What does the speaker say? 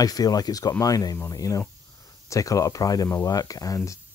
I feel like it's got my name on it, you know. Take a lot of pride in my work, and